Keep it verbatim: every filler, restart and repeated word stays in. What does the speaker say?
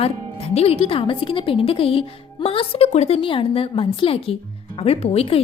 തന്റെ വീട്ടിൽ താമസിക്കുന്ന പെണ്ണിന്റെ കയ്യിൽ മാസുന്റെ കൂടെ തന്നെയാണെന്ന് മനസ്സിലാക്കി. അവൾ പോയി.